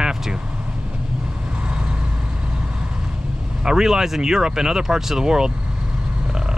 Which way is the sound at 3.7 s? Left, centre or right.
Centre.